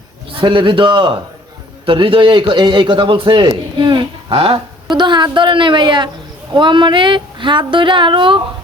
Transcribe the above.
ছেলে হৃদয়, তো হৃদয় এই কথা বলছে? হুম। হ্যাঁ, শুধু হাত ধরে নাই ভাইয়া, ও আমারে হাত ধরে আরো।